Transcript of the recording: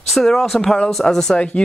So there are some parallels, as I say.